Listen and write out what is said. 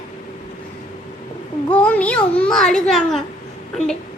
Komi ரொம்ப அழுகுறாங்க. அந்த.